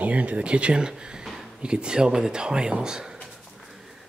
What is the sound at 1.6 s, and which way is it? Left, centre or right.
Speech, centre.